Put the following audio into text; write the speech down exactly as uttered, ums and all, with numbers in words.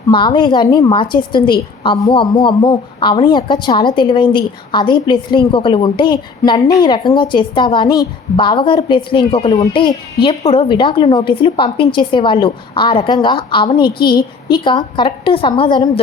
మావయ్య గారిని మార్చేస్తుంది. అమ్మో అమ్మో అమ్మో, అవని అక్క చాలా తెలివైంది. అదే ప్లేస్లో ఇంకొకరు ఉంటే నన్నే ఈ రకంగా చేస్తావా అని బావగారు ప్లేస్లో ఇంకొకరు ఉంటే ఎప్పుడో విడాకుల నోటీసులు పంపించేసేవాళ్ళు. ఆ రకంగా అవనికి ఇక కరెక్ట్ సమాధానం.